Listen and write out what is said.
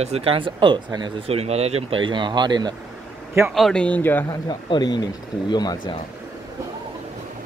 是刚是2364树林发到北雄花莲的，天2019和天2010普悠玛这样。